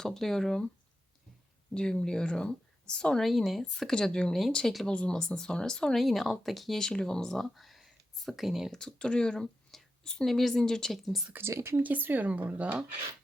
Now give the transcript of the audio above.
Topluyorum. Düğümlüyorum. Sonra yine sıkıca düğümleyin. Şekli bozulmasın sonra. Sonra yine alttaki yeşil yuvamıza sık iğneyle tutturuyorum. Üstüne bir zincir çektim sıkıca. İpimi kesiyorum burada.